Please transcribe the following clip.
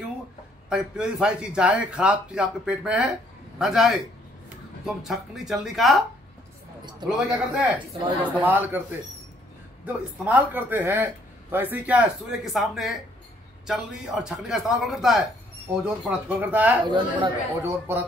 क्यों? ताकि प्योरीफाई चीज जाए, खराब चीज आपके पेट में है ना जाए। तो हम छकनी चलनी का बोलो भाई क्या करते हैं? इस्तेमाल करते हैं। जब इस्तेमाल करते हैं तो ऐसे ही क्या है, सूर्य के सामने चलनी और छकनी का इस्तेमाल कौन करता है? ओजोन परत। कौन करता है? ओजोन परत। ओजोन परत।